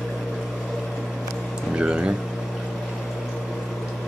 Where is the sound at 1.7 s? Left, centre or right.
Right.